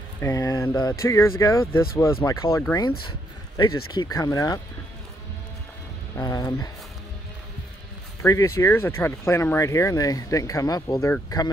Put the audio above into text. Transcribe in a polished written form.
And 2 years ago, this was my collard greens. They just keep coming up. Previous years, I tried to plant them right here and they didn't come up. Well, they're coming.